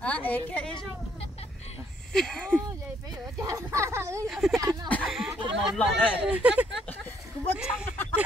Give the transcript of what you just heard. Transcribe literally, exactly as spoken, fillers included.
À, cái ấy chứ. Ô, vậy phải ở cha. Ở cha nó. Cũng.